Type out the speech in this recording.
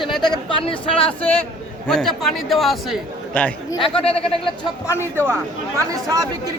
এই দেখেন পানি ছাড়া আছে, হচ্ছে পানি দেওয়া আছে। তাই এখন এই দেখেন এগুলো সব পানি দেওয়া, পানি ছাড়া বিক্রি।